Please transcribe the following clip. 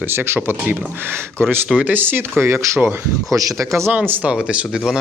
Тобто, якщо потрібно, користуйтесь сіткою, якщо хочете казан, ставите сюди 12.